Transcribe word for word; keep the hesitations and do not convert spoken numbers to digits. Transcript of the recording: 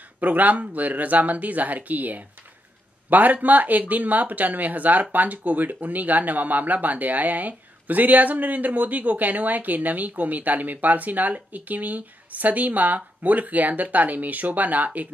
Programme पर रजामंदी जाहिर की है। भारत में एक दिन में पचानवे हजार पाँच कोविड उन्नीस का नवा मामला बांधे आया है। वजीर आजम नरेंद्र मोदी को कहना है कि नवी कौमी तालीमी पॉलिसी नाल इक्कीवीं सदी में मुल्क के अंदर तालीमी शोबा ना एक।